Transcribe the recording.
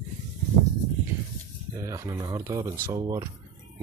إحنا النهاردة بنصور.